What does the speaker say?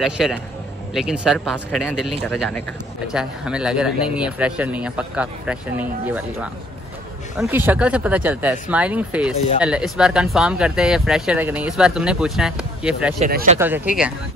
Fresher है, लेकिन sir पास खड़े हैं, दिल नहीं कर रहा जाने का। अच्छा हमें लग रहा है नहीं, नहीं है फ्रेशर नहीं है, पक्का फ्रेशर नहीं है ये वाली। वहाँ उनकी शक्ल से पता चलता है, स्माइलिंग फेस। चल इस बार कंफर्म करते हैं ये फ्रेशर है कि नहीं। इस बार तुमने पूछना है ये फ्रेशर है शक्ल से, ठीक है।